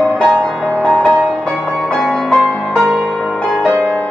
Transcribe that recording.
(no speech)